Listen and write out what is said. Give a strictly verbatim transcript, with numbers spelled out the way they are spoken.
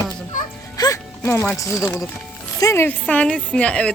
Lazım. Heh, normal tuzu da bulduk. Sen efsanesin ya. Evet.